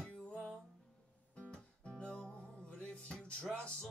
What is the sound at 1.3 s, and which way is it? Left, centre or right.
Music, centre.